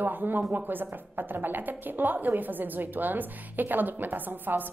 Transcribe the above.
Eu arrumo alguma coisa pra trabalhar, até porque logo eu ia fazer 18 anos e aquela documentação falsa.